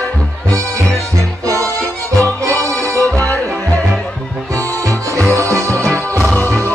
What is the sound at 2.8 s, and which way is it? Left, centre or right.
Music, right.